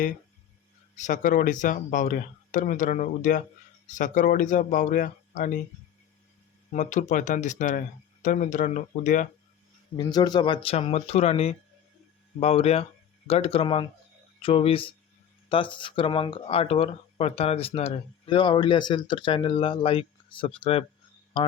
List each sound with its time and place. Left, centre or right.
0.9 s speech: left
6.7 s speech: left
10.0 s speech: centre